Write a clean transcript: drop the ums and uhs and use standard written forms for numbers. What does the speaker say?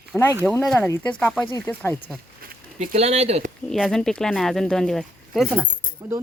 नाही, घेऊन नाही जाणार, इथेच कापायचं, इथेच खायचं. पिकला नाही तो. अजून पिकला नाही, अजून 2 दिवस. तेच ना, मग दोन.